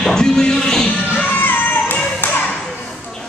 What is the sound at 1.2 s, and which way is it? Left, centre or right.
Music, left.